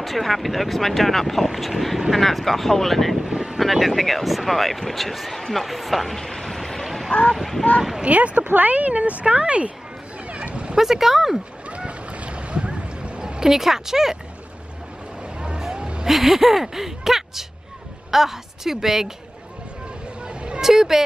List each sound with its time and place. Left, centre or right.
0.0 s speech: centre
3.2 s vehicle: centre
3.7 s speech: centre
5.4 s a sound: centre
7.3 s speech: centre
8.1 s speech: right
9.2 s speech: right
10.2 s a sound: right
10.8 s speech: centre
11.7 s a sound: right
13.4 s speech: centre
16.1 s speech: centre
20.2 s vehicle: right
20.6 s speech: centre